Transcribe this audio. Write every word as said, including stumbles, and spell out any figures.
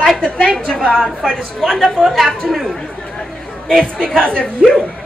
I'd like to thank Javon for this wonderful afternoon. It's because of you.